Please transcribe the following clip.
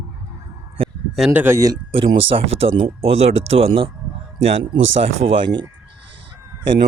എന്റെ കയ്യിൽ ഒരു മുസാഹിഫ് തന്നു. ഒതെടുത്ത് വന്ന് ഞാൻ മുസാഹിഫ് വാങ്ങി. എന്നോട്.